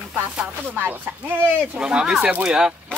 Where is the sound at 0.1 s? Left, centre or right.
Centre.